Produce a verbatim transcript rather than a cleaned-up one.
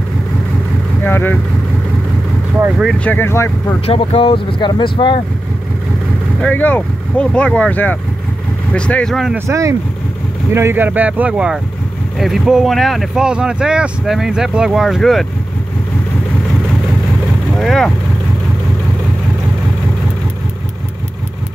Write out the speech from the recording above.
You know, to, as far as reading the check engine light for trouble codes, if it's got a misfire, there you go. Pull the plug wires out. If it stays running the same, you know you got a bad plug wire. If you pull one out and it falls on its ass, that means that plug wire is good. Well, yeah.